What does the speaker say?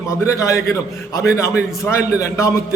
മധുരഗായകനും അമേൻ അമേൻ ഇസ്രായേലിന്റെ രണ്ടാമത്തെ.